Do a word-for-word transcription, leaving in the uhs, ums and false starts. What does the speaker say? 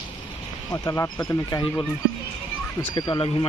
और तालाब का तो मैं क्या ही बोलूँ, उसके तो अलग ही।